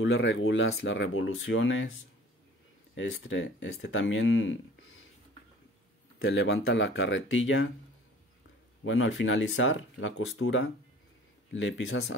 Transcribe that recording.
Tú le regulas las revoluciones. También te levanta la carretilla. Bueno, al finalizar la costura le pisas.